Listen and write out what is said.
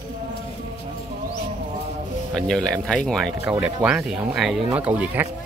Hình như là em thấy ngoài cái câu đẹp quá thì không ai nói câu gì khác.